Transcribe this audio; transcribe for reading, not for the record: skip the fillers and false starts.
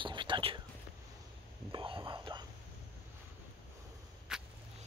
Nie widać. Było tam.